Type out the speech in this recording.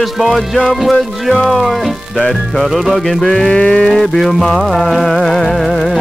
This boy jump with joy, that cuddle-bugging baby of mine.